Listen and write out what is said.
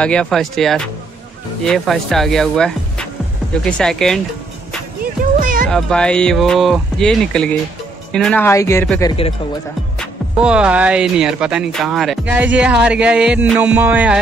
आ गया फर्स्ट यार, ये फर्स्ट आ गया हुआ है, जो कि सेकंड। ये क्या हुआ यार? अब भाई वो ये निकल गए, इन्होंने हाई गियर पे करके रखा हुआ था। वो आए नहीं यार, पता नहीं कहाँ रहे। गाइस ये हार गया, ये नोमा में आया।